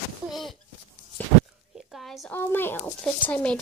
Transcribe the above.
You guys, all my outfits I made.